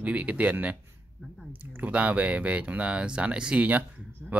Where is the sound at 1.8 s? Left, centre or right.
Right.